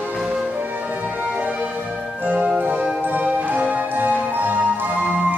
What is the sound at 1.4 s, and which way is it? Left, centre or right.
Music, right.